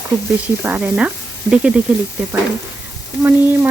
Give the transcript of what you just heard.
খুব বেশি পারে না, দেখে দেখে লিখতে পারে। মানে।